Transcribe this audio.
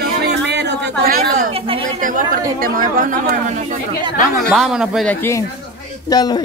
Primero que Diablo, muévete vos porque si te mueves vos no movemos nosotros. Vámonos pues de aquí. Ya lo.